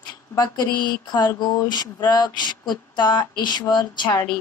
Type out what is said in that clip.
बकरी, खरगोश, वृक्ष, कुत्ता, ईश्वर, झाड़ी।